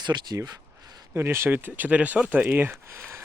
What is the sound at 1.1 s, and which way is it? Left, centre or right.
Speech, right.